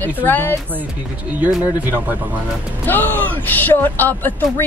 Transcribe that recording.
If you don't play Pikachu, you're a nerd if you don't play Pokemon Go. Shut up, a 3.